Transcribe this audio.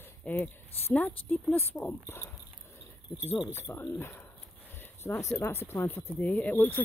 Snatched deep in a swamp, which is always fun. So that's it, that's the plan for today. It looks like